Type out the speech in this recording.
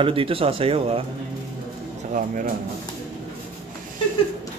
Dito sasayaw ah. Sa camera ah.